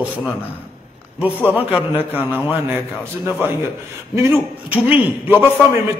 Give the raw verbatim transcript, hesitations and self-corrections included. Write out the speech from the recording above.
Borɔfo no anaa borɔfo Amankrado na ɛka na wɔn na ɛka ɔsɛ never hear me no. To me, deɛ ɔbɛfa me me.